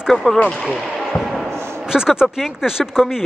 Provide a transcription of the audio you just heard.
Wszystko w porządku. Wszystko, co piękne, szybko mija.